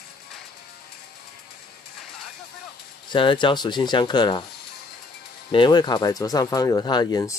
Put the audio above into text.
现在教属性相克啦。每一位卡牌左上方有它的颜色。